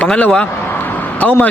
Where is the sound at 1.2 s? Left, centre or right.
Left.